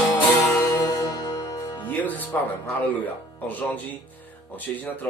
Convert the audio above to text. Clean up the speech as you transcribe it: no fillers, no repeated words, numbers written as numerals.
Jezus jest Panem, halleluja. On rządzi, On siedzi na tronie.